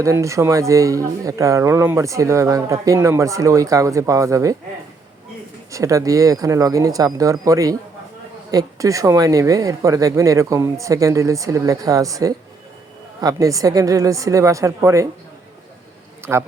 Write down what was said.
আবেদনের সময় যেই একটা রোল নম্বর ছিল এবং একটা পিন নম্বর ছিল, ওই কাগজে পাওয়া যাবে। সেটা দিয়ে এখানে লগ ইনে চাপ দেওয়ার পরেই একটু সময় নেবে। এরপরে দেখবেন এরকম second release slip লেখা আছে। আপনি second release slip আসার পরে।